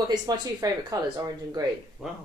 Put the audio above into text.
It's my two favourite colours, orange and green. Wow.